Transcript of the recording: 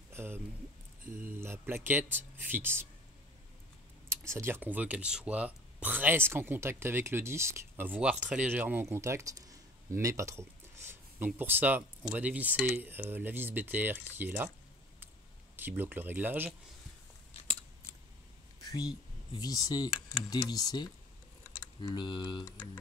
La plaquette fixe. C'est-à-dire qu'on veut qu'elle soit presque en contact avec le disque, voire très légèrement en contact, mais pas trop. Donc pour ça, on va dévisser la vis BTR qui est là, qui bloque le réglage, puis visser ou dévisser le